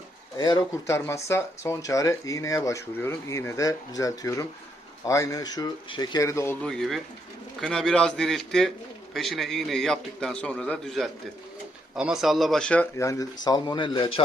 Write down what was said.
Eğer o kurtarmazsa son çare iğneye başvuruyorum. İğne de düzeltiyorum. Aynı şu şekeri de olduğu gibi kına biraz diriltti. Peşine iğneyi yaptıktan sonra da düzeltti. Ama sallabaşa, yani salmonella'ya.